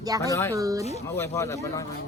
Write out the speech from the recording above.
อย่าให้เขิน มาอวยพรหน่อยป้าน้อยมา